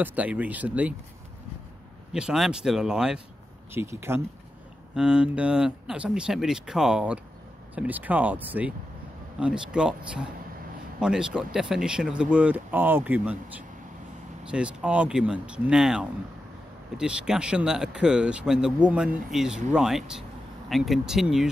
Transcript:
Birthday recently. Yes, I am still alive, cheeky cunt. And no, somebody sent me this card. Sent me this card, see, and it's got on it's got definition of the word argument. It says argument, noun, a discussion that occurs when the woman is right and continues.